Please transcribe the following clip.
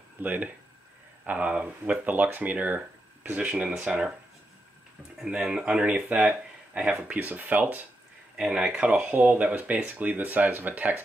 lid with the Luxmeter positioned in the center. And then underneath that, I have a piece of felt, and I cut a hole that was basically the size of a text